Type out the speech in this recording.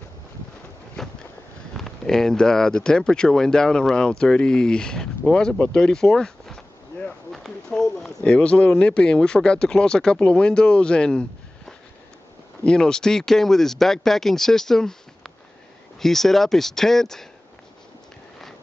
And the temperature went down around 30, what was it, about 34? Yeah, it was pretty cold last night. It was a little nippy, and we forgot to close a couple of windows, and you know, Steve came with his backpacking system. He set up his tent.